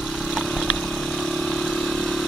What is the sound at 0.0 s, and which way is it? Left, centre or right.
Vehicle, centre.